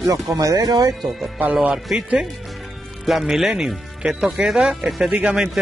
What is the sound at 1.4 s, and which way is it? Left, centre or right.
Speech, right.